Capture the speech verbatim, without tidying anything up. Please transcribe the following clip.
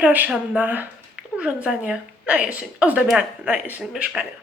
Zapraszam na urządzanie na jesień, ozdabianie na jesień mieszkania.